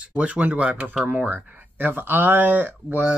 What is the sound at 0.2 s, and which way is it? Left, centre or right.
Speech, right.